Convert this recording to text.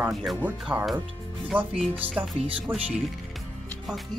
Around here, we're carved, fluffy, stuffy, squishy. About